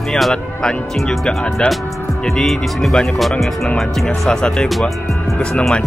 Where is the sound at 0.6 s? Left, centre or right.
Centre.